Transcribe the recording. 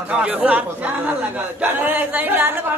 सार जाना लगा। अरे सही डालो।